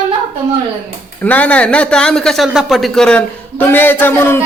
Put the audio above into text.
नव्हतं म्हणलं मी. नाही नाही नाही, तर आम्ही कशाला धपाटी करण, तुम्ही यायचा म्हणून.